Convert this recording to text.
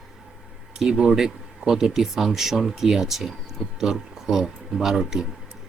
কিবোর্ডে কতটি ফাংশন কি আছে? উত্তর খ, 12টি।